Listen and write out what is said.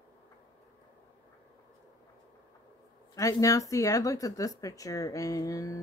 I now see, I looked at this picture and